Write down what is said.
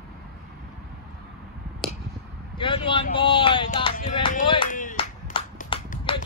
Good one, boy. That's the way, boy. Good.